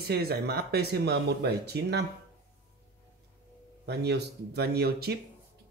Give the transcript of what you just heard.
IC giải mã PCM 1795 và nhiều chip.